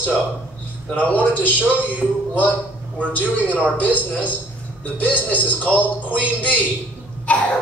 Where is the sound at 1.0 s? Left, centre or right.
Left.